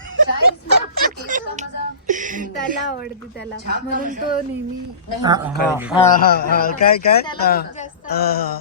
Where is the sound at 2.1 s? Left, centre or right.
Right.